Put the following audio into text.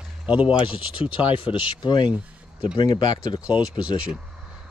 Otherwise, it's too tight for the spring to bring it back to the closed position.